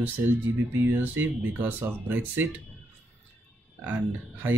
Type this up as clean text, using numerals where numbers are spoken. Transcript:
Sell GBPUSD because of Brexit and high.